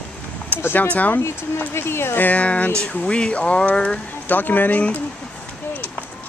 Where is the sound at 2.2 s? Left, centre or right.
Left.